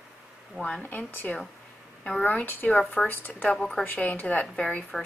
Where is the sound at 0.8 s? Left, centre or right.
Left.